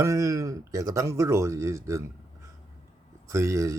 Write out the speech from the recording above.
깨끗한 거로 거의.